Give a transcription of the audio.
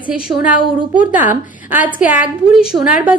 সোনা ও রূপোর দাম। আজকে এক ভরি সোনার বাজার।